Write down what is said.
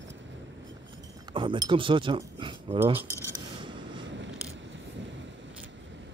On va mettre comme ça, tiens. Voilà.